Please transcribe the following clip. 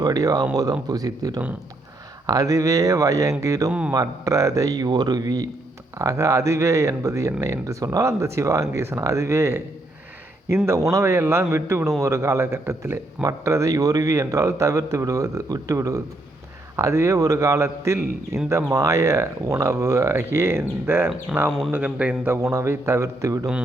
வடிவ அமுதம் புசித்திடும். அதுவே வயங்கிடும் மற்றதை ஒருவி. ஆக அதுவே என்பது என்ன என்று சொன்னால் அந்த சிவாங்கீசன் அதுவே இந்த உணவையெல்லாம் விட்டுவிடும் ஒரு காலகட்டத்திலே. மற்றதை ஒருவி என்றால் தவிர்த்து விடுவது, விட்டு விடுவது. அதுவே ஒரு காலத்தில் இந்த மாய உணவு ஆகிய இந்த நாம் உண்ணுகின்ற இந்த உணவை தவிர்த்து விடும்.